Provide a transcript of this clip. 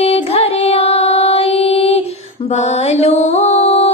घर आई। बालों।